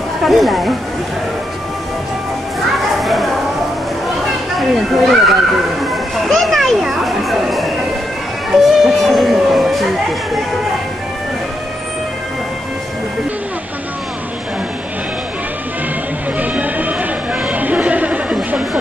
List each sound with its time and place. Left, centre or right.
0.2 s speech: centre
3.0 s a sound: centre
4.3 s speech: centre
16.3 s music: right
17.4 s chatter: right